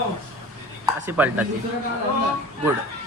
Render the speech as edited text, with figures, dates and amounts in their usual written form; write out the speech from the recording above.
अशी पलटाची. गुड.